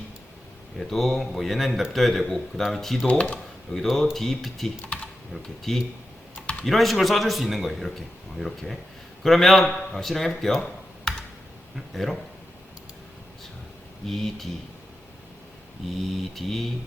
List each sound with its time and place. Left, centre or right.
0.8 s a man's voice: centre
3.1 s speech: left
3.8 s a man's voice: centre
14.1 s a man's voice: centre
15.9 s a man's voice: centre